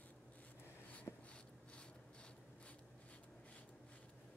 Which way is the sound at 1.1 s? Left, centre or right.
Left.